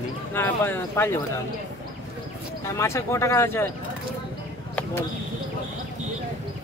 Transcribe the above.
না, পালিয়ে যাবো তাহলে। হ্যাঁ, মাছের ক টাকা আছে বল।